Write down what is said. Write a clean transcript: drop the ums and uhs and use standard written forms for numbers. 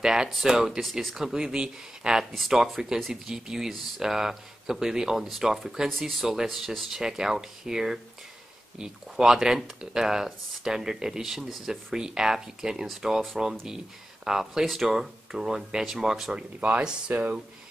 That. So this is completely at the stock frequency. The GPU is completely on the stock frequency. So let's just check out here the Quadrant Standard Edition. This is a free app you can install from the Play Store to run benchmarks on your device. So